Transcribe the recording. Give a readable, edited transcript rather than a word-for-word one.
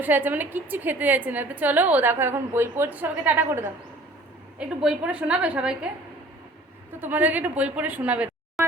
বসে আছে, মানে কিচ্ছু খেতে যাচ্ছে না। তো চলো, ও দেখো এখন বই পড়ছে, সবাইকে টাটা করে দাও। একটু বই পড়ে শোনাবে সবাইকে? তো তোমাদেরকে একটু বই পড়ে শোনাবে।